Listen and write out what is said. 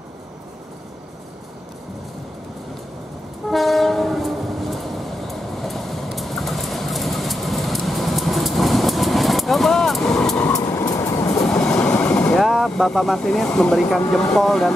Coba. Ya, Bapak masinis memberikan jempol dan